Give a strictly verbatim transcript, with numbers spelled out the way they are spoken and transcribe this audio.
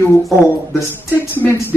Or the statement.